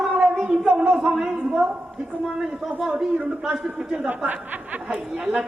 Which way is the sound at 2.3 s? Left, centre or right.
Centre.